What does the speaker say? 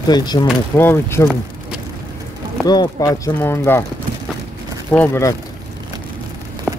Ićemo u Klovićevu. To pa ćemo onda povrat.